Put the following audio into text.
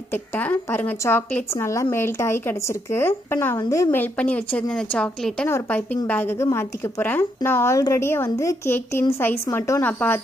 எடுத்துக்கிட்டேன். பாருங்கள், சாக்லேட்ஸ் நல்லா மெல்ட் ஆகி கிடச்சிருக்கு. இப்போ நான் வந்து மெல்ட் பண்ணி வச்சிருந்த இந்த சாக்லேட்டை நான் ஒரு பைப்பிங் பேக்குக்கு மாற்றிக்க போகிறேன். நான் ஆல்ரெடியே வந்து cake tin size மட்டும் நான் பார்த்து